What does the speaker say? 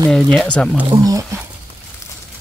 แม่แยะซ้ำครับผม แยะ